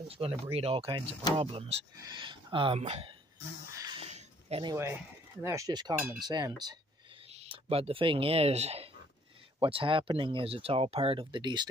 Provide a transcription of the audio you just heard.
It's going to breed all kinds of problems. Anyway, and that's just common sense. But the thing is, what's happening is it's all part of the